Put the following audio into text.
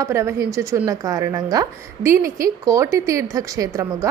ప్రవహించుచున్న కారణంగా దీనికి కోటి తీర్థక్షేత్రముగా.